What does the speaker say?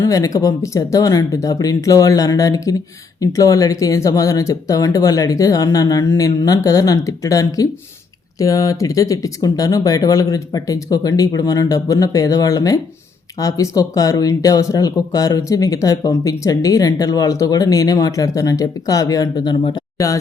వెనక పంపించేద్దాం అని అంటుంది. అప్పుడు ఇంట్లో వాళ్ళు అనడానికి, ఇంట్లో వాళ్ళు అడిగితే ఏం సమాధానం చెప్తావంటే, వాళ్ళు అడిగితే నన్ను నేనున్నాను కదా నన్ను తిట్టడానికి, తిడితే తిట్టించుకుంటాను, బయట వాళ్ళ గురించి పట్టించుకోకండి, ఇప్పుడు మనం డబ్బున్న పేదవాళ్ళమే, ఆఫీస్కి ఒక కారు, ఇంటి అవసరాలకు ఒక కారు ఉంచి మిగతా పంపించండి, రెంటల్ వాళ్ళతో కూడా నేనే మాట్లాడతానని చెప్పి కావ్య అంటుందన్నమాట.